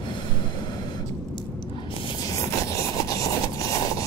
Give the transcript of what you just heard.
(no speech)